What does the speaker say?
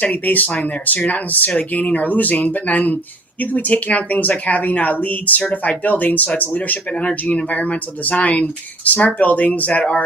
Steady baseline there. So you're not necessarily gaining or losing, but then you can be taking on things like having a LEED certified building. So that's leadership in energy and environmental design, smart buildings that are